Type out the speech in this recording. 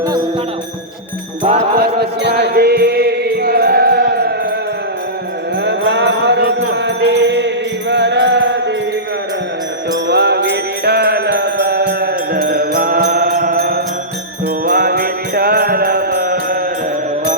बाप देवीवर, बाप देवीवर, देवीवर तोवा विठ्ठल बरवा, तोवा विठ्ठल बरवा.